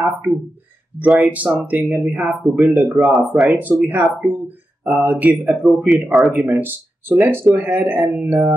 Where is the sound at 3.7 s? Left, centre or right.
Centre.